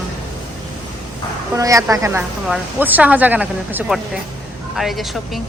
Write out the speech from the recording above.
কোনো ইয়া থাকে না, তোমার উৎসাহ জাগে না কোনো কিছু করতে। আর এই যে শপিং।